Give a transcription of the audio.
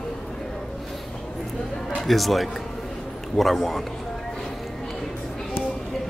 Is like what I want.